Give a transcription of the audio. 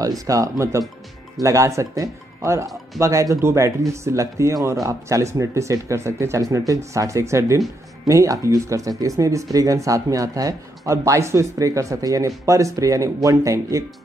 इसका मतलब लगा सकते हैं। और बाकायदा 2 बैटरीज लगती हैं और आप 40 मिनट पे सेट कर सकते हैं। 40 मिनट पे 60 से 61 दिन में ही आप यूज़ कर सकते हैं। इसमें भी स्प्रे गन साथ में आता है और 2200 स्प्रे कर सकते हैं, यानी पर स्प्रे यानी वन टाइम एक।